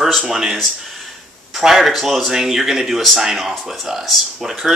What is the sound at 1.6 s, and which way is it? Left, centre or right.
Speech, centre.